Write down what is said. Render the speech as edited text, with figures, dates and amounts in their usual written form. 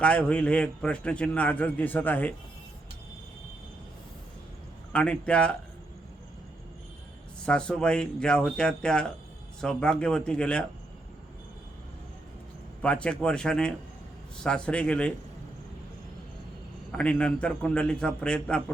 काय होईल हे एक प्रश्नचिन्ह आजच दिसत आहे. आणि त्या सासूबाई ज्या होत्या त्या सौभाग्यवती गेल्या. 5 एक वर्षाने सासरे गेले आणि नंतर कुंडलीचा प्रयत्न आपण.